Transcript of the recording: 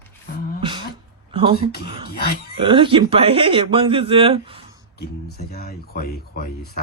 เอา เกลียดยาย เออ กินไป อยากเบิ่งซื่อ กินซะยาย ข่อย